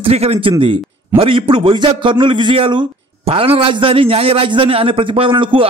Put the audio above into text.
చిత్రీకరించింది. మరి ఇప్పుడు వైజాగ్, కర్నూలు విజయాలు పాలన రాజధాని, న్యాయ రాజధాని అనే ప్రతిపాదనలకు